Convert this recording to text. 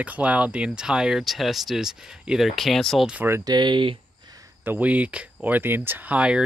The cloud, the entire test is either canceled for a day, the week, or the entire